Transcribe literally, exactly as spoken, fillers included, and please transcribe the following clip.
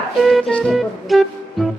একটু চেষ্টা করব।